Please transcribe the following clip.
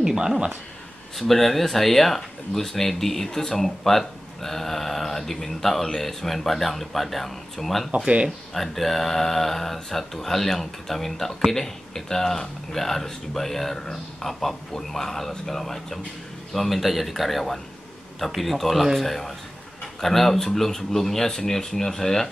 Gimana, Mas? Sebenarnya saya Gusnedi itu sempat diminta oleh Semen Padang di Padang. Cuman ada satu hal yang kita minta, oke deh, kita nggak harus dibayar apapun mahal segala macam, cuma minta jadi karyawan. Tapi ditolak saya, Mas. Karena sebelum-sebelumnya senior-senior saya.